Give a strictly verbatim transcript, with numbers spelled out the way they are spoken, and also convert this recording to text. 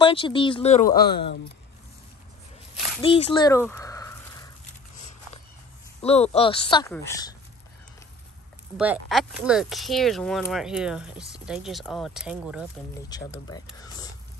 Bunch of these little, um, these little, little, uh, suckers. But I look, here's one right here. It's, they just all tangled up in each other, but.